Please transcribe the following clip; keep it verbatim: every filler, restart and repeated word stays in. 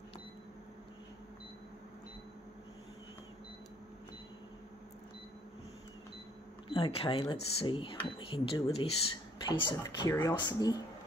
Okay, let's see what we can do with this piece of curiosity.